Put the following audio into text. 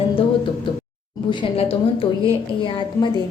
आनंद होतो. भूषणला तो म्हणतो, ये ये आतमध्ये.